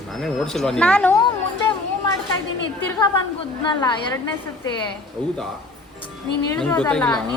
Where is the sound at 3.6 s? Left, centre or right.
Centre.